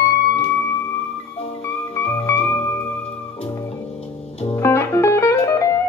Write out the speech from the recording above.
(no speech)